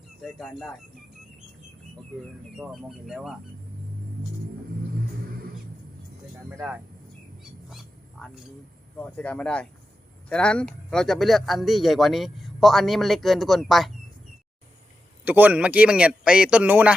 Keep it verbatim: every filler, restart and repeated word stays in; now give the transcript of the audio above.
ใช้การได้ โอเคก็มองเห็นแล้วว่า ใช้การไม่ได้ อันนี้ก็ใช้การไม่ได้ ฉะนั้นเราจะไปเลือกอันที่ใหญ่กว่านี้ เพราะอันนี้มันเล็กเกินทุกคนไป ทุกคนเมื่อกี้มันเงียดไปต้นนู้นนะ